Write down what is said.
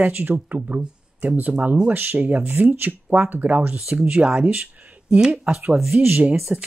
7 de outubro, temos uma lua cheia, 24 graus do signo de Áries, e a sua vigência se